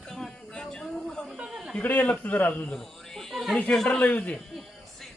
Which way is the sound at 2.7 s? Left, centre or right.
Centre.